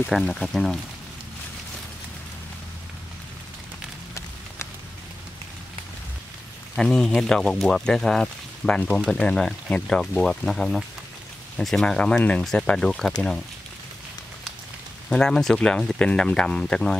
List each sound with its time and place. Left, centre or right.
0.2 s speech: centre
6.8 s speech: centre
15.0 s speech: centre